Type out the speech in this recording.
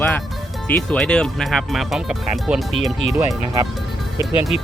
ว่าสีสวยเดิมนะครับ มาพร้อมกับผานพวน CMT ด้วยนะครับ เพื่อนๆพี่